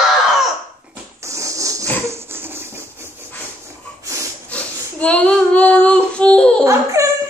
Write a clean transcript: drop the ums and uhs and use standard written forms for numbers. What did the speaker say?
What is waterfall?